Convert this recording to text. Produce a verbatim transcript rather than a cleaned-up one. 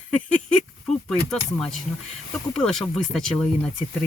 Пупи, то смачно. То купила, щоб вистачило їй на ці три.